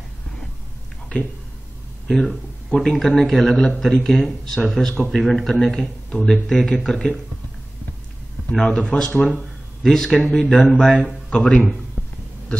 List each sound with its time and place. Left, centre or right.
1.1 s speech: left
2.0 s a man's voice: centre
8.5 s a man's voice: centre
10.8 s speech: centre
11.2 s a man's voice: centre